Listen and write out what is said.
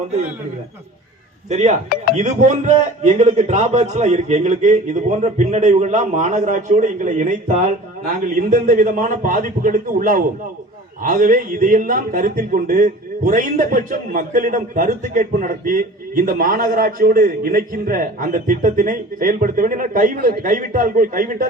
வந்து சரியா? இது போன்ற எங்களுக்கு டிராபேக்ஸ் எல்லாம் இருக்கு. எங்களுக்கு இது போன்ற பின்னடைவுகள்லாம் மாநகராட்சியோடு எங்களை இணைத்தால் நாங்கள் இந்தந்த விதமான பாதிப்புகளுக்கு உள்ளாவோம். ஆகவே இதையெல்லாம் கருத்தில் கொண்டு குறைந்தபட்சம் மக்களிடம் கருத்து கேட்பு நடத்தி இந்த மாநகராட்சியோடு இணைக்கின்ற அந்த திட்டத்தினை செயல்படுத்த வேண்டும். கைவிட்டால்.